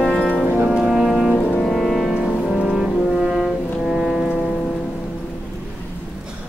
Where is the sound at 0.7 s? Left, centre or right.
Centre.